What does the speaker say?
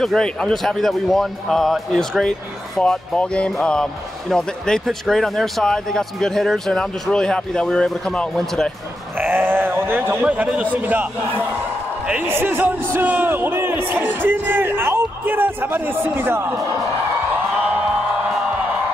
Feel great. I'm just happy that we won. It was great fought ball game. They pitched great on their side. They got some good hitters, and I'm just really happy that we were able to come out and win today. 네, 오늘 정말 잘해줬습니다. 엔스 선수 오늘 삼진을 9개나 잡아냈습니다. 와.